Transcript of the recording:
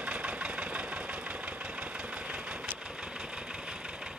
(no speech)